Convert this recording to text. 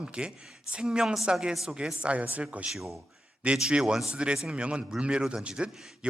함께 생명싸개 속에 쌓였을 것이요, 내 주의 원수들의 생명은 물매로 던지듯.